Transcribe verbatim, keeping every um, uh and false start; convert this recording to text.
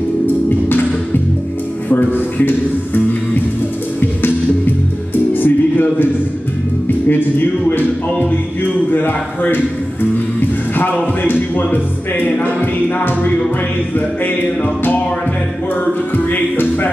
First kiss. See, because it's, it's you and only you that I crave. I don't think you understand. I mean, I rearrange the A and the R in that word to create the fact.